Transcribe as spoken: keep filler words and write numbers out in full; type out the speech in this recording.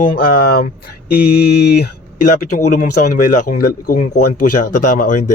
Um, i ilapit yung ulo mo sa manibela kung kung kuwan po siya, tatama o hindi.